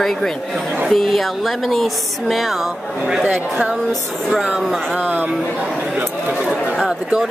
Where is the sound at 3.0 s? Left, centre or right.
Centre.